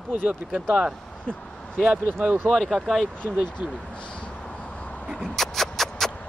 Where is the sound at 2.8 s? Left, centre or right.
Right.